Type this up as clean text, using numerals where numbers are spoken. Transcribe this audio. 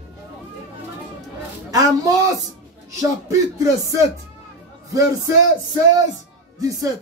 Amos chapitre 7 verset 16 17.